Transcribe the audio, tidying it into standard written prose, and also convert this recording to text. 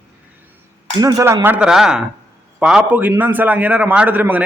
ಇನ್ನೊಂದ್ಸಲ ಹಂಗೆ ಮಾಡ್ತಾರಾ ಪಾಪುಗೆ? ಇನ್ನೊಂದ್ಸಲ ಹಂಗೆ ಏನಾರ ಮಾಡಿದ್ರೆ ಮಗನೇ.